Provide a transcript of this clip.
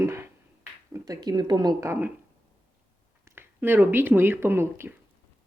Такими помилками. Не робіть моїх помилків.